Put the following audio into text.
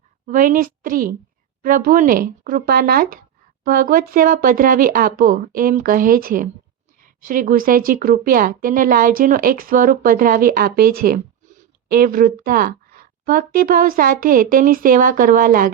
વયની સ્ત્રી પ્રભુને કૃપાનાથ, ભગવત સેવા પધરાવી આપો એમ કહે છે. શ્રી ગુસાઈજી કૃપયા તેને લાલજીનું એક સ્વરૂપ પધરાવી આપે છે. એ વૃદ્ધા ભક્તિભાવ સાથે તેની સેવા કરવા લાગે.